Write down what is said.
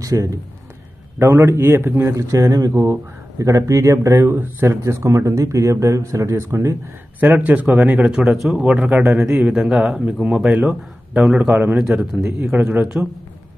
చేయండి. డౌన్లోడ్ ఈ ఎపిక్ మీద క్లిక్ చేయగానే మీకు ఇక్కడ PDF drive select చేసుకోమంటుంది. PDF drive select చేసుకోండి. సెలెక్ట్ చేసుకోగానే ఇక్కడ చూడొచ్చు, ఓటర్ కార్డు అనేది ఈ విధంగా మీకు మొబైల్లో డౌన్లోడ్ కావడం అనేది జరుగుతుంది. ఇక్కడ చూడొచ్చు.